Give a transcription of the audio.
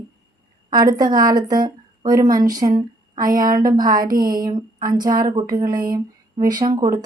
അടുത്ത കാലത്ത് ഒരു മനുഷ്യൻ അയാളുടെ ഭാര്യയെയും 5-6 കുട്ടികളെയും വിഷം കൊടുത്തു.